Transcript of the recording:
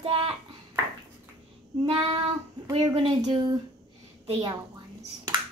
That. Now we're gonna do the yellow ones.